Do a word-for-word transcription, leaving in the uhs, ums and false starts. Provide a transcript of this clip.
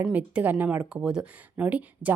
ಮೆತ್ತಗೆ ಅನ್ನ ಮಾಡ್ಕೋಬೋದು ನೋಡಿ.